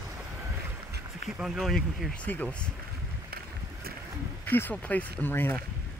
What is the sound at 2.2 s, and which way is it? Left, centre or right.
Speech, left.